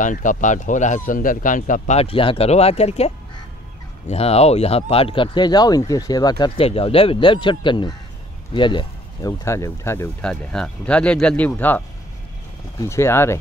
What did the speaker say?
कांड का पाठ हो रहा है, सुंदरकांड का पाठ यहाँ करो आकर के, यहाँ आओ, यहाँ पाठ करते जाओ, इनकी सेवा करते जाओ। ले ले छटकन्नू, ये ले, ये उठा ले, उठा ले, उठा ले, हाँ उठा ले, जल्दी उठा, पीछे आ रहे।